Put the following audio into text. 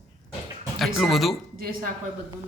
આટલું બધું? જે શાક હોય બધું.